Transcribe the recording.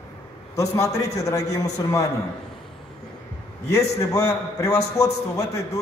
То смотрите, дорогие мусульмане, если бы превосходство в этой